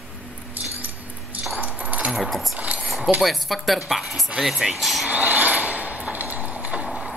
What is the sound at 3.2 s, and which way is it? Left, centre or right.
Speech, centre.